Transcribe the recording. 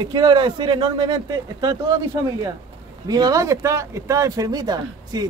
Les quiero agradecer enormemente, está toda mi familia. Mi mamá que está enfermita, sí.